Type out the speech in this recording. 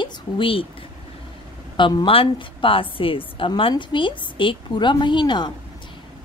Week. A month passes. A month means एक पूरा महीना।